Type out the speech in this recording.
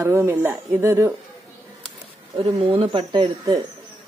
അറിവുമില്ല. ഇതൊരു 3 പട്ട എടുത്ത്.